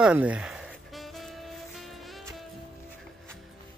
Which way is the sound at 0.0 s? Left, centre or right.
Centre.